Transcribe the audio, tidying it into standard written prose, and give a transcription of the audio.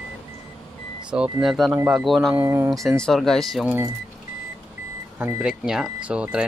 So pinalitan ng bago ng sensor guys yung handbrake niya. So try.